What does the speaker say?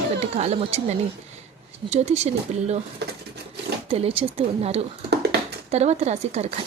కాలం వచ్చిందని జ్యోతిష నిపుణులు తెలియజేస్తూ ఉన్నారు. తర్వాత రాశి కర్కాటక.